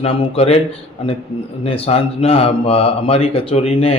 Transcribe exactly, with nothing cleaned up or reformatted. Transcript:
નામું કરેલ અને ને સાંજના અમારી કચોરીને.